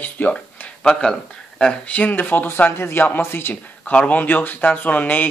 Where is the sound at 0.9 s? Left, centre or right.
Centre.